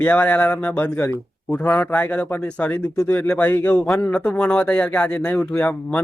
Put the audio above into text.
બે વાર એલાર્મ મેં બંધ કર્યું, ઉઠવાનો ટ્રાય કર્યો, પણ શરીર દુખતું હતું એટલે પછી કેવું મન નતું માનવા તૈયાર કે આજે નહીં ઉઠવું એમ મન.